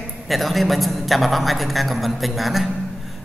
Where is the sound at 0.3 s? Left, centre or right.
Centre.